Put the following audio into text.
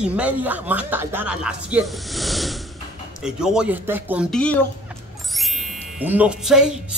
Y media, más tardar a las 7. Yo voy a estar escondido unos 6,